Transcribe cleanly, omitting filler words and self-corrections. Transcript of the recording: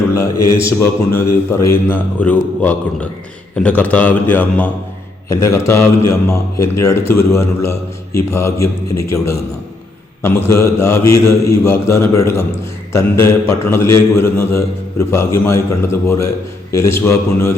ഉള്ള യേശുബ പുണ്യവതി പറയുന്ന ഒരു വാക്കുണ്ട്, എന്റെ കർത്താവിന്റെ അമ്മ, എന്റെ കർത്താവിന്റെ അമ്മ എന്റെ അടുത്ത് വരുവാനുള്ള ഈ ഭാഗ്യം എനിക്കെവിടെ നിന്ന്. നമുക്ക് ദാവീദ് ഈ വാഗ്ദാന പേടകം തന്റെ പട്ടണത്തിലേക്ക് വരുന്നത് ഒരു ഭാഗ്യമായി കണ്ടതുപോലെ ഏലിശുബ പുണ്യവതി.